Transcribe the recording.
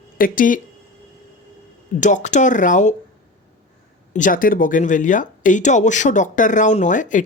একটি ডক্টর রাও জাতের বোগেনভেলিয়া। এইটা অবশ্য ডক্টর রাও নয়,